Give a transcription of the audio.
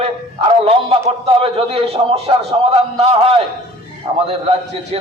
আরো লম্বা করতে হবে। যদি এই সমস্যার সমাধান না হয়, আমাদের রাজ্যে যে